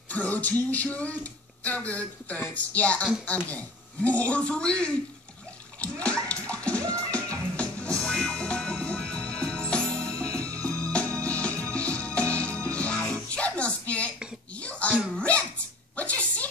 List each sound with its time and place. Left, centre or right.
0.1 s speech: left
5.8 s bathtub: left
7.5 s music: centre
9.9 s music: right
10.9 s music: centre
14.6 s wail: left
15.1 s sneeze: centre
16.0 s a sound: left